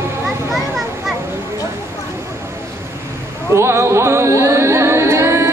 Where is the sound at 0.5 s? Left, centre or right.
Centre.